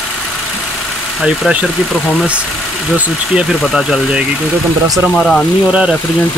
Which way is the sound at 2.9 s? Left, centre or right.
Centre.